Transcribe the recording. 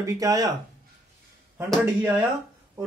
भी क्या आया, 100 ही आया। और